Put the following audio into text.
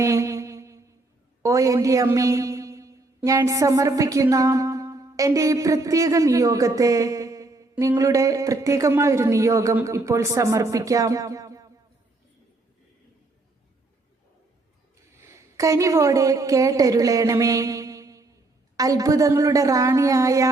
ഓ എന്റെ അമ്മേ, ഞാൻ സമർപ്പിക്കുന്ന എന്റെ ഈ പ്രത്യേക നിയോഗത്തെ നിങ്ങളുടെ പ്രത്യേകമായൊരു നിയോഗം ഇപ്പോൾ സമർപ്പിക്കാം. കനിവോടെ കേട്ടരുളേണമേ. അത്ഭുതങ്ങളുടെ റാണിയായ.